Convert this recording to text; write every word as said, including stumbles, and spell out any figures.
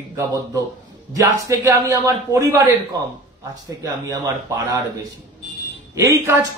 প্রতিজ্ঞাবদ্ধ যে আজ থেকে আমি আমার পরিবারের কম, আজ থেকে আমি আমার পাড়ার বেশি। এই কাজ।